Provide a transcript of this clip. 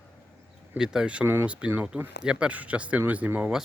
Вітаю шановну спільноту. Я першу частину знімав вас.